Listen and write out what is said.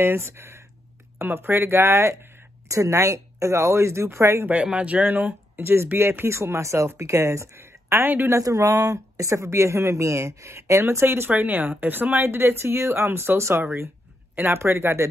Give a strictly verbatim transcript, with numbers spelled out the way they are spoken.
I'm gonna pray to God tonight, like I always do pray, write my journal, and just be at peace with myself because I ain't do nothing wrong except for be a human being. And I'm gonna tell you this right now. If somebody did that to you, I'm so sorry. And I pray to God that